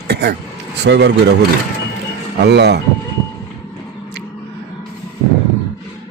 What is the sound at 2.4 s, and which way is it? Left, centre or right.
Speech, right.